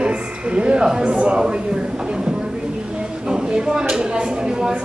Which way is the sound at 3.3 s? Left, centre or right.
Centre.